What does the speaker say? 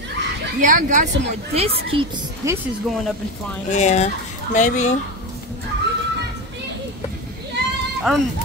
Yeah, I got some more. This is going up and flying. Yeah, maybe. I don't.